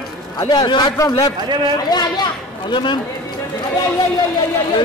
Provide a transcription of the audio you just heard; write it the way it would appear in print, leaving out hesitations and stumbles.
Alia, start from left. Alia ma'am. Alia ma'am.